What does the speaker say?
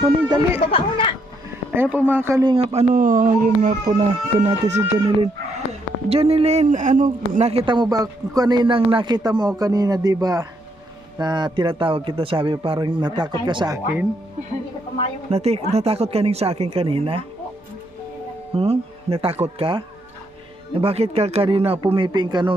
Kunin, dali. Baba muna. Ayan po mga kalingap, ano, yun nga po na kung natin si Janilyn. Janilyn, ano, nakita mo ba, kaninang nakita mo kanina, di ba, na tinatawag kita, sabi parang natakot ka sa akin? Natakot ka rin sa akin kanina? Hmm? Natakot ka? Eh, bakit ka kanina pumiping ka nung